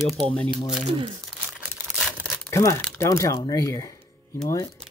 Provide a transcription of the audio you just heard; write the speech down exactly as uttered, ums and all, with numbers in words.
You'll pull many more ants. Come on, downtown, right here. You know what?